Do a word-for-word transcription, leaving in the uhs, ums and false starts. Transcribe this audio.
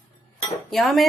यहाँ मैं।